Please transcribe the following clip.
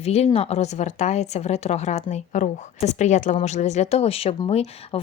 Вільно розвертається в ретроградний рух. Це сприятлива можливість для того, щоб ми